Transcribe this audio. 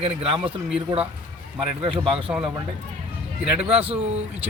కానీ గ్రామస్తులు మీరు కూడా మా రెడ్ క్రాస్లో భాగస్వాములు అవ్వండి. ఈ రెడ్ క్రాస్ ఇచ్చిన.